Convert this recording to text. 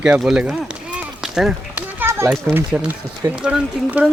क्या बोलेगा, তাই না? Like, comment, share, subscribe করুন।